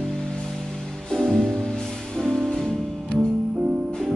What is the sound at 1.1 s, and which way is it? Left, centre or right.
Music, centre.